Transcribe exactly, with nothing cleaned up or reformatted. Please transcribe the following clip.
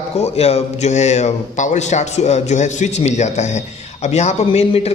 आपको जो है पावर स्टार्ट जो है स्विच मिल जाता है। अब यहाँ पर मेन मीटर।